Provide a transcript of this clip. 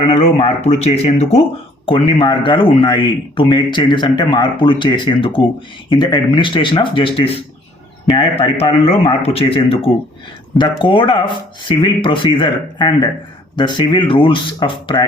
పరిపాలనలో మార్పులు చేసేందుకు కొన్ని మార్గాలు ఉన్నాయి. To make changes అంటే మార్పులు చేసేందుకు. In the administration of justice, న్యాయ పరిపాలనలో మార్పు చేసేందుకు. The Code of Civil Procedure and the Civil Rules of